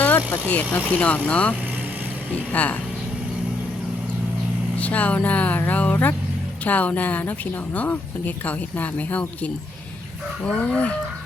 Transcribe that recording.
ดประเทศเนาะพี่น้องเนาะ นี่ค่ะ ชาวนาเรารักชาวนาเนาะพี่น้องเนาะเพิ่นเฮ็ดข้าวเฮ็ดน้ำให้เฮากิน โอ้ย